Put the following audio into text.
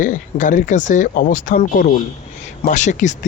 গাড়ির কাছে অবস্থান করুন। মাসে কিস্তি।